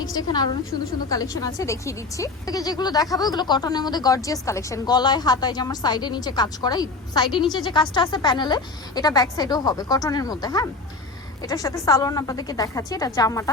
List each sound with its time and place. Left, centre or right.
0.0 s speech: centre